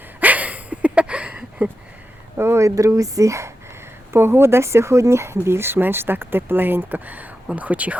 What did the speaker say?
Ой, друзі, погода сьогодні більш-менш так тепленько. Он хоч і.